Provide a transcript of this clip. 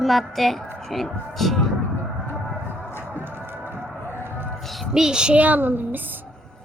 Madde. Şöyle bir şey alalım biz.